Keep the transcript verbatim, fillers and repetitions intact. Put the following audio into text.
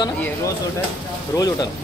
ये रोज होटल। रोज होटल।